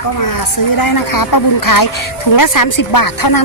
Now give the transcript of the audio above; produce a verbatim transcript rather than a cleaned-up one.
ก็มาซื้อได้นะคะป้าบุญขายถุงละ สามสิบ บาทเท่านั้น